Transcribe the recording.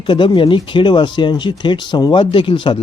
कदम यांनी खेडवासियांशी थेट संवाद देखील साधला.